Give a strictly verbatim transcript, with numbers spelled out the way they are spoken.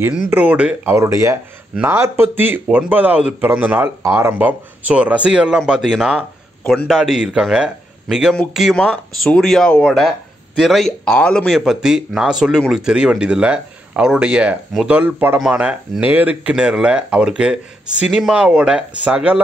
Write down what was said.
இன்றோடு அவருடைய நாற்பத்தி ஒன்பதாவது பிறந்த நாள் ஆரம்பம். ஸோ ரசிகர்கள்லாம் பார்த்தீங்கன்னா கொண்டாடி இருக்காங்க. மிக முக்கியமாக சூர்யாவோட திரை ஆளுமையை பற்றி நான் சொல்லி உங்களுக்கு தெரிய வேண்டியதில்லை. அவருடைய முதல் படமான நேருக்கு நேரில் அவருக்கு சினிமாவோட சகல